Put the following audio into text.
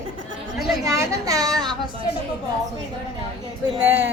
അല്ല, ഞാനെന്താ ഫസ്റ്റ്. പിന്നെ.